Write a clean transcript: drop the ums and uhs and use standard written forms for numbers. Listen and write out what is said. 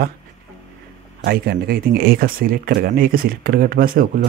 Icon එක. ඉතින් ඒක සිලෙක්ට් කරගන්න. ඒක සිලෙක්ට් කරගත්ත පස්සේ ඔයගොල්ලෝ.